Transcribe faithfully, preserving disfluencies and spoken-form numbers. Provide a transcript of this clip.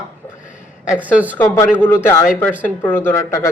Exchange কোম্পানিগুলোতে আড়াই percent প্রণোদনার টাকা।